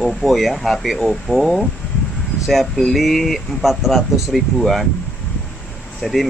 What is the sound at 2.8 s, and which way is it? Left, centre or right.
Speech, centre.